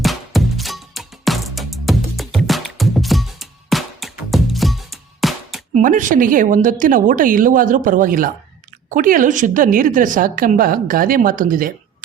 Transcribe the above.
ಮನುಷ್ಯನಿಗೆ ಒಂದೊತ್ತಿನ ಊಟ ಇಲ್ಲವಾದರೂ ಪರವಾಗಿಲ್ಲ, ಕುಡಿಯಲು ಶುದ್ಧ ನೀರಿದ್ರೆ ಸಾಕೆಂಬ ಗಾದೆ ಮಾತೊಂದಿದೆ.